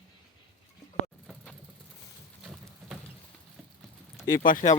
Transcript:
এই পাশে।